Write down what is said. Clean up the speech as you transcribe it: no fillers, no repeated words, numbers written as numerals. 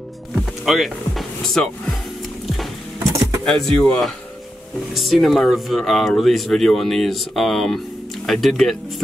Okay, so as you seen in my release video on these, I did get